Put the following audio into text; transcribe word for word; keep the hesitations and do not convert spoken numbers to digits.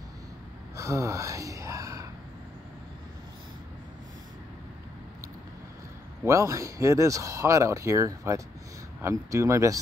Yeah. Well, it is hot out here, but I'm doing my best.